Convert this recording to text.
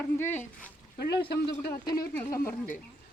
மருந்து, பிள்ளை சம்மந்தப்பட்ட அத்தனை பேருக்கு நல்ல மருந்து.